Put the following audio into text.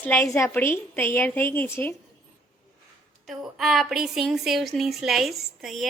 Slice આપણી તૈયાર થઈ ગઈ છે. તો આ આપણી સિંગ સેવની સ્લાઇસ તૈયાર.